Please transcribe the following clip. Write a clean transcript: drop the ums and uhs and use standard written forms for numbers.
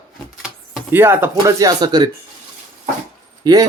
ये आता पुढंच ये, असं करीत ये.